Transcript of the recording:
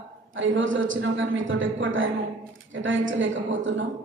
మరి ఈరోజు వచ్చినాం కానీ మీతో ఎక్కువ టైము కేటాయించలేకపోతున్నాం.